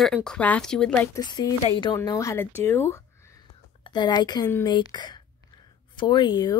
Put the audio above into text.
Certain craft you would like to see that you don't know how to do that I can make for you.